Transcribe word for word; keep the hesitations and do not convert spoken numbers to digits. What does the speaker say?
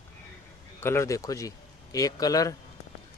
Colour देखो जी, एक colour.